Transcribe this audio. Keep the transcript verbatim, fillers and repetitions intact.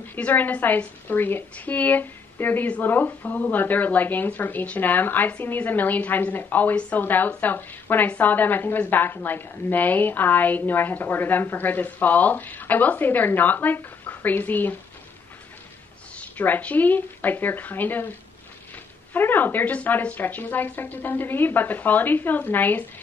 These are in a size three T. They're these little faux leather leggings from H and M. I've seen these a million times and they're always sold out. So when I saw them, I think it was back in like May, I knew I had to order them for her this fall. I will say they're not like crazy stretchy. Like they're kind of, I don't know, they're just not as stretchy as I expected them to be, but the quality feels nice.